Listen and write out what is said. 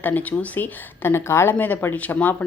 తను చూసి తన కాళ్ళ మీద పడి క్షమాపణ.